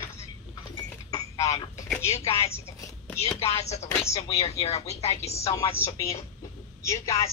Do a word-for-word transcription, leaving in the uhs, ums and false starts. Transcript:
Um, you guys, are the, you guys are the reason we are here, and we thank you so much for being. You guys.